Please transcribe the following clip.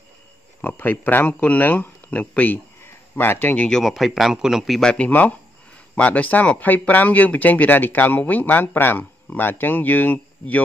25គុណនឹង2បាទអញ្ចឹងយើងយក25គុណនឹង2បែបនេះមកបាទដោយសារ25យើងបញ្ចេញពីរ៉ាឌីកាល់មកវិញបាន5បាទអញ្ចឹងយើងយក។